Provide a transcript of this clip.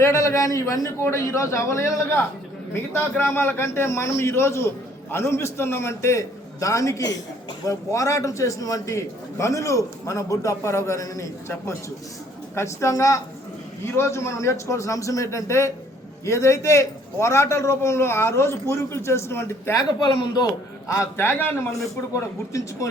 క్రీడలు కానీ ఇవన్నీ కూడా ఈరోజు అవలీలగా మిగతా గ్రామాల కంటే మనం ఈరోజు అనుభవిస్తున్నామంటే దానికి పోరాటం చేసినటువంటి పనులు మన బొడ్డు అప్పారావు గారిని చెప్పొచ్చు. ఖచ్చితంగా ఈరోజు మనం నేర్చుకోవాల్సిన అంశం ఏంటంటే, ఏదైతే పోరాటాల రూపంలో ఆ రోజు పూర్వీకులు చేసినటువంటి త్యాగఫలం ఉందో ఆ త్యాగాన్ని మనం ఎప్పుడు కూడా గుర్తించుకొని.